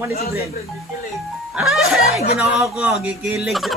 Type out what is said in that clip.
Ano si Brent? Ay, Ginoo ko, gikilig.